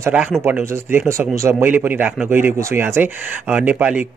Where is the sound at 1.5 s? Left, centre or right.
Right.